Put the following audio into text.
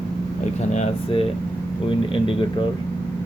এখানে আছে wind indicator.